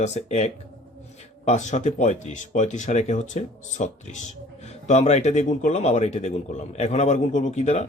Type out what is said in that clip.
আছে 1, 5 7 35, 35 আর একে হচ্ছে 36। তো আমরা এটা দিয়ে গুণ করলাম, আবার এটা দিয়ে গুণ করলাম। এখন আবার গুণ করবো কি দ্বারা?